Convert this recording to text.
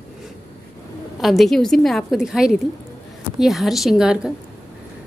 अब देखिए, उस दिन मैं आपको दिखाई रही थी ये हर श्रृंगार का।